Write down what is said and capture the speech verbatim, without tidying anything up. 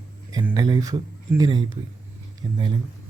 എന്റെ ലൈഫ് ഇങ്ങനെ ആയിപ്പോയി. എന്തായാലും.